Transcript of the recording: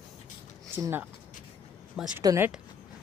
చిన్న mosquito net.